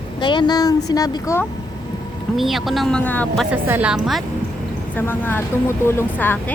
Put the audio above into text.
Gaya ng sinabi ko, humingi ako ng mga pasasalamat sa mga tumutulong sa akin.